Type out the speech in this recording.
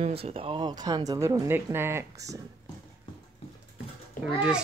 With all kinds of little knickknacks. We were just